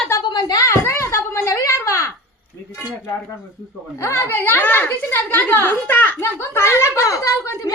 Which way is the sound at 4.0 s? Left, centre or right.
Left.